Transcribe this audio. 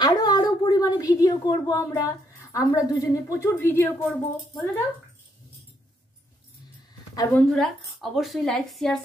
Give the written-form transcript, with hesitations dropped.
আরো আরো পরিমাণে ভিডিও করব আমরা দুজনে প্রচুর ভিডিও করব, বলে দাও। আর বন্ধুরা অবশ্যই লাইক শেয়ার।